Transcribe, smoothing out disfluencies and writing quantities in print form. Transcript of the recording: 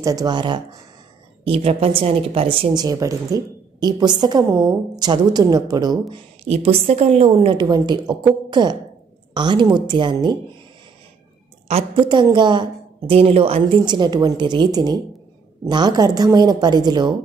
ద్వారా ఈ ప్రపంచానికి పరిచయం చేయబడింది. ఈ పుస్తకము చదువుతున్నప్పుడు ఈ పుస్తకంలో ఉన్నటువంటి ఒక్కొక్క ఆణిముత్యాన్ని అద్భుతంగా దీనిలో అందించినటువంటి రీతిని నాకు అర్థమైన పరిధిలో.